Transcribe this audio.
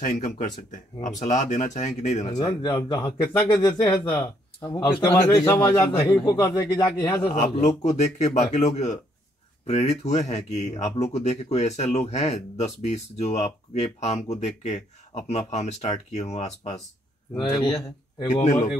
Income कर सकते हैं। आप सलाह देना चाहें कि नहीं देना चाहें? हाँ, कितना के देते हैं तो और उसके बाद नहीं समझ आता है, इनको कहते हैं कि जाके यहाँ से आप लोग को देख के बाकी लोग प्रेरित हुए हैं कि आप लोग को देख के कोई ऐसे लोग हैं 10-20 जो आपके फार्म को देख के अपना फार्म स्टार्ट किए हों आसपास? नहीं, कितने लोग?